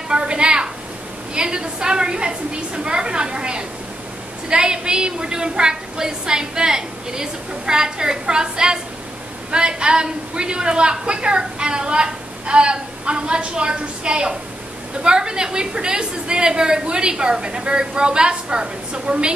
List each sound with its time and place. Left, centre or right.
0.1 s a woman's voice: right